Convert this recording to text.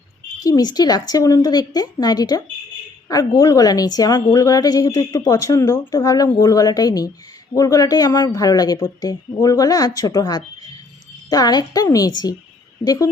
কি মিষ্টি লাগছে বলুন তো দেখতে নাইটিটা। আর গোল গলা নিয়েছি, আমার গোল গলাটা যেহেতু একটু পছন্দ, তো ভাবলাম গোল গলাটাই নিই। গোল গলাটাই আমার ভালো লাগে পরতে, গোল গলা আর ছোটো হাত। তো আরেকটাও নিয়েছি, দেখুন।